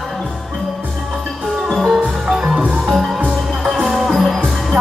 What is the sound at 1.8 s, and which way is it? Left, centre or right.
Music, centre.